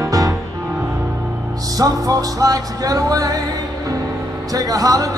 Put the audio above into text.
Some folks like to get away, take a holiday.